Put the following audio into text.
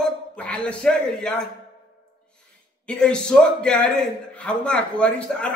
Waxaa la sheegayaa in ay soo gaareen xarumaha khawaariijta.